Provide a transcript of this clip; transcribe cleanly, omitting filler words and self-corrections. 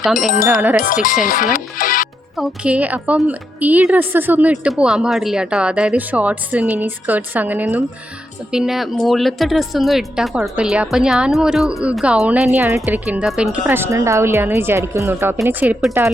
എന്താണ് restrictions. Okay, അപ്പം ഈ ഡ്രസ്സസ് ഒന്നും ഇട്ട് പോകാൻ പാടില്ല കേട്ടോ. അതായത് shorts, mini skirts അങ്ങനെയൊന്നും. പിന്നെ മുകളിലത്തെ ഡ്രസ്സൊന്നും ഇട്ടാൽ കുഴപ്പമില്ല. അപ്പം ഞാനും ഒരു ഗൗൺ തന്നെയാണ് ഇട്ടിരിക്കുന്നത്. അപ്പോൾ എനിക്ക് പ്രശ്നം ഉണ്ടാവില്ല എന്ന് വിചാരിക്കുന്നു കേട്ടോ. പിന്നെ ചെരുപ്പിട്ടാലും.